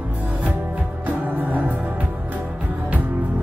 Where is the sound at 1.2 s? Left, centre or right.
Right.